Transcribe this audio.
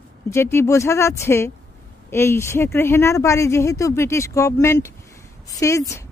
যেটি বোঝা যাচ্ছে, এই শেখ রেহানার বাড়ি যেহেতু ব্রিটিশ গভর্নমেন্ট সিজ।